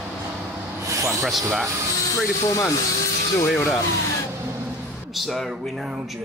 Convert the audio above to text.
Quite impressed with that. 3 to 4 months, she's all healed up. So we now just